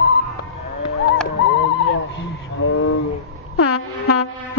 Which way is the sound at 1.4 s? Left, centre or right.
Left.